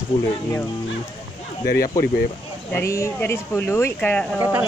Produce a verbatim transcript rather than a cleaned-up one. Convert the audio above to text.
Sepuluh. Iya. Hmm. Dari apa dibuat ya, Pak? Dari dari sepuluh ke uh,